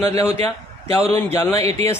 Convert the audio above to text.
आल्या होत्या. त्यावरून जालना ATS.